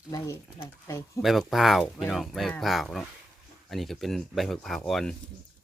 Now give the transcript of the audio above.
ใบ ใบมะพร้าวพี่น้องใบมะพร้าวเนาะ อันนี้ก็เป็นใบมะพร้าวอ่อน